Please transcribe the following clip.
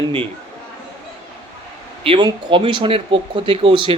এবং কমিশনের পক্ষ থেকেও।